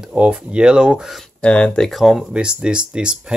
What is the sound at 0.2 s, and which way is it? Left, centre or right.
Speech, right.